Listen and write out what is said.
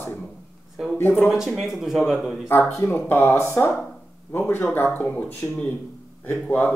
Irmão. Isso é o comprometimento dos jogadores. Aqui não passa, vamos jogar como time recuado.